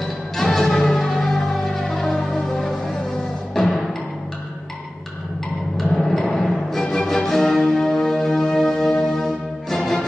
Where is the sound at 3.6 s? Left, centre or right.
Centre.